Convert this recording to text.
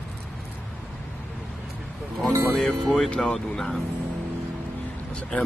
60 év folyt le a Dunán. Az